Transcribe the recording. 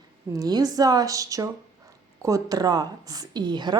Ні за що. Котра з іграшок.